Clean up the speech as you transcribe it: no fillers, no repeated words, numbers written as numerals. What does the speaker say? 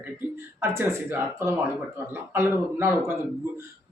கட்டி அர்ச்சனை செய்து அற்புதமாக வழிபட்டு வரலாம். அல்லது ஒரு முன்னால் உட்காந்து.